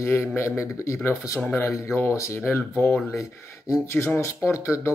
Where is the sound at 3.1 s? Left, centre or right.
Left.